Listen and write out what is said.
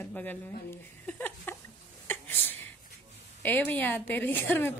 बगल में। ए भैया, तेरे घर में।